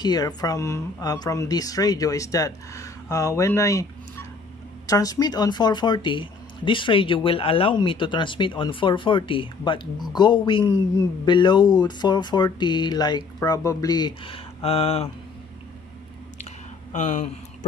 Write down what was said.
Here from this radio is that when I transmit on 440, this radio will allow me to transmit on 440, but going below 440, like probably